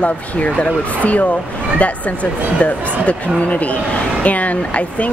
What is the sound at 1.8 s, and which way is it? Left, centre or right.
Speech, left.